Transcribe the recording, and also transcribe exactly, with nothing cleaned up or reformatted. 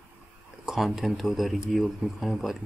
content رو داره yield می‌کنه باید.